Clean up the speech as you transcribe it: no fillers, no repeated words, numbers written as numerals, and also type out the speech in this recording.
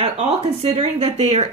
At all, considering that they are